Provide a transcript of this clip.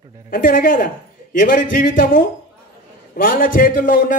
అంతేనా కదా? ఎవరి జీవితము వాళ్ళ చేతుల్లో ఉన్న.